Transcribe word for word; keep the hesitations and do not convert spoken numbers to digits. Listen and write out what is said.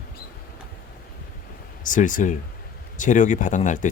슬슬 체력이 바닥날 때.